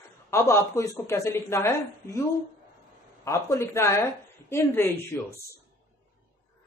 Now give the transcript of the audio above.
अब आपको इसको कैसे लिखना है, यू आपको लिखना है इन रेशियोज।